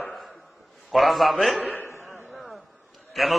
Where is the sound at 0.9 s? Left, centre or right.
Centre.